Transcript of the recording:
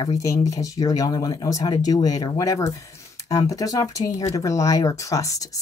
everything because you're the only one that knows how to do it or whatever. But there's an opportunity here to rely or trust.